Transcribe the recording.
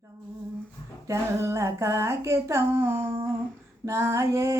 తెల్ల కాగితం నాయే.